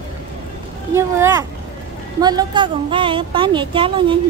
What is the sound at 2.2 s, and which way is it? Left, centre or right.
A woman's voice, centre.